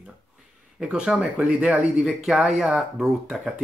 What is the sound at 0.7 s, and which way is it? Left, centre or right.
Speech, centre.